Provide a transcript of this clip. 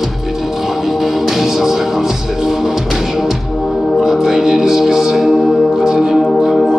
Répété 3657 fois par jour. On n'a pas idée de ce que c'est quand on est comme moi.